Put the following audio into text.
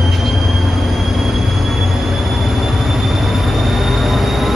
(no speech)